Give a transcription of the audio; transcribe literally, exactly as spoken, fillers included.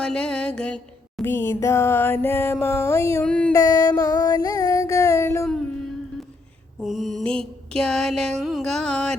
വിധാനമായുണ്ട മാലകളും ഉണ്ണിക്കലങ്കാര.